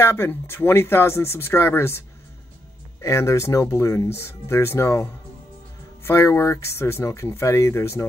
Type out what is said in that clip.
Happened. 20,000 subscribers, and there's no balloons. There's no fireworks. There's no confetti. There's no